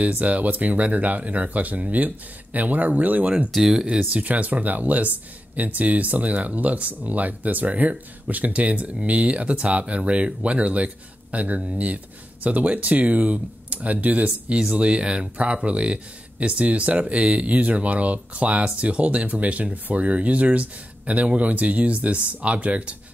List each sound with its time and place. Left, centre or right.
0.0 s speech: right